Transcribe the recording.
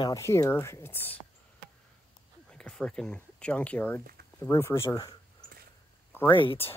Out here, it's like a freaking junkyard. The roofers are great.